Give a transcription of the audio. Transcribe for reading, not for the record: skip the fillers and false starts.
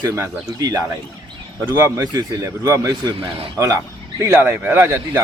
ဆွေမှန်ဆိုတာ သူ သိလာလိုက်မယ်။ဘသူကမိတ်ဆွေစစ်လဲဘသူကမိတ်ဆွေမှန်လဲဟုတ်လားသိလာလိုက်မယ်အဲ့ဒါကြသိလာ။